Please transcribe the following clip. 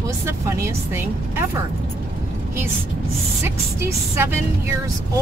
Was the funniest thing ever. He's 67 years old.